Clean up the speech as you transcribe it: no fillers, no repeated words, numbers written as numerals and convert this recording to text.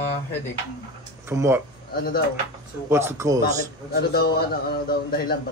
Headache. From what? Ano daw? Suka. What's the cause? Bakit? Ano daw ang dahilan?